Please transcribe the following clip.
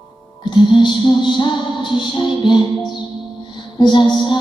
Gdybyś musiał dzisiaj biec za.